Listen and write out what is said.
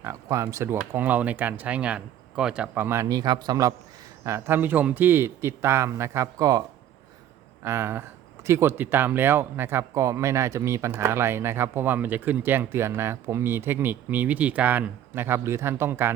ความสะดวกของเราในการใช้งานก็จะประมาณนี้ครับสำหรับท่านผู้ชมที่ติดตามนะครับก็ ที่กดติดตามแล้วนะครับ ก็ไม่น่าจะมีปัญหาอะไรนะครับ เพราะว่ามันจะขึ้นแจ้งเตือนนะ ผมมีเทคนิคมีวิธีการนะครับ หรือท่านต้องการ